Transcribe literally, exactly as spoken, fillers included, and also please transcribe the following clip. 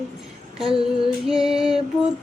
कल ये।